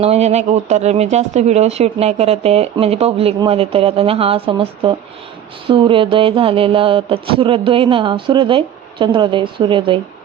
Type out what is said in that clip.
म्हणजे नाही का उतरले. मी जास्त व्हिडिओ शूट नाही करत आहे म्हणजे पब्लिकमध्ये तरी. आता हा असं मस्त सूर्योदय झालेला. आता सूर्योदय ना, सूर्योदय, चंद्रोदय, सूर्योदय.